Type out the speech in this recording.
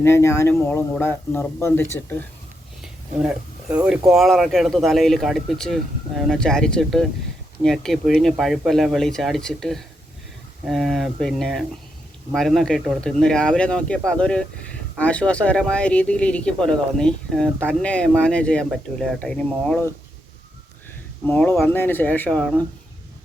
പിന്നെ ഞാനും മോളും കൂടെ നിർബന്ധിച്ചിട്ട് ഇവനെ ഒരു കോളറൊക്കെ എടുത്ത് തലയിൽ കടിപ്പിച്ച് അവനെ ചരിച്ചിട്ട് ഞെക്കി പിഴിഞ്ഞ് പഴുപ്പെല്ലാം വെളിയിൽ ചാടിച്ചിട്ട് പിന്നെ മരുന്നൊക്കെ ഇട്ട് കൊടുത്ത്. ഇന്ന് രാവിലെ നോക്കിയപ്പോൾ അതൊരു ആശ്വാസകരമായ രീതിയിൽ ഇരിക്കും പോലെ തോന്നി. തന്നെ മാനേജ് ചെയ്യാൻ പറ്റൂല കേട്ടോ. ഇനി മോള് വന്നതിന് ശേഷമാണ്.